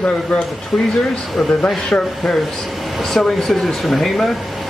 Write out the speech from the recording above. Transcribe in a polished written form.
I would grab the tweezers or the nice sharp pair of sewing scissors from Hema.